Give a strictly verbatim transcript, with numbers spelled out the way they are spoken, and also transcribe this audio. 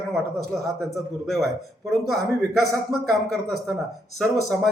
वाटत असलं हा त्यांचा दुर्दैव आहे. परंतु आम्ही विकासात्मक काम करत असताना सर्व समाज.